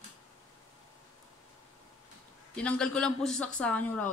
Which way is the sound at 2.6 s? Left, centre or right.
Centre.